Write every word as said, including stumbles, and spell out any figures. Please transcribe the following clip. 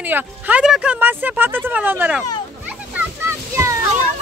Hadi bakalım Basri, patlatın balonları. Nasıl patlatacağım?